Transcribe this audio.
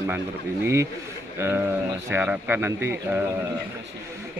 Mangrove ini saya harapkan nanti.